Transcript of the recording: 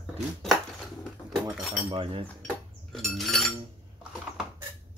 Jadi untuk mata tambahnya ini.